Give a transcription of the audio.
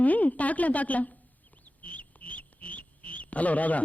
பார்க்கலாம் பார்க்கலாம். ஹலோ ராதா.